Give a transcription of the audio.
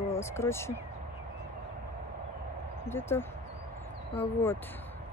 Короче, где-то... А вот.